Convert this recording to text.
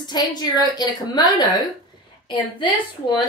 Tanjiro in a kimono, and this one